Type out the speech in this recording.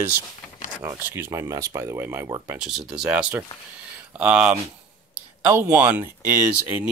Oh, excuse my mess, by the way. My workbench is a disaster. L1 is a